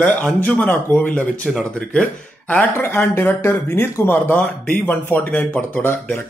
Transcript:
அஞ்சுமனா கோவில்ல வச்சு நடந்திருக்கு. Actor and director Vineeth Kumar தான் D149 படத்தோட டைரக்டர்.